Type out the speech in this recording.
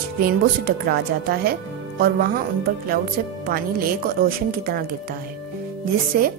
Rainbow से टकरा जाता है और वहाँ उन पर क्लाउड से पानी लेक और ओशन की तरह गिरता है, जिससे।